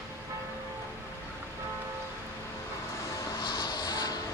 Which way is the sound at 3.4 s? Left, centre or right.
Left.